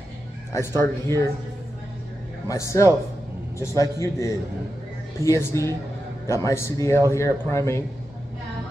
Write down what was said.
I started here myself, just like you did. PSD, got my CDL here at Prime Inc.